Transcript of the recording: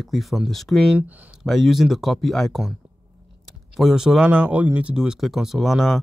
From the screen by using the copy icon. For your Solana, all you need to do is click on Solana.